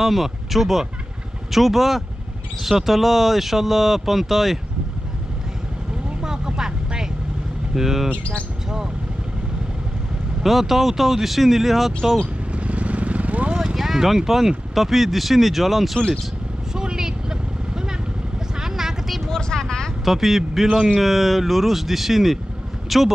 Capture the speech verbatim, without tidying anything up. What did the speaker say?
Nama, coba. Coba setelah insyaallah pantai. Oh, mau ke pantai. Ya. Sidoarjo. Nah, tahu tahu di sini lihat tahu. Oh ya. Gampang, tapi di sini jalan sulit. Sulit. Memang ke sana, ke timur sana. Tapi bilang uh, lurus di sini. Coba.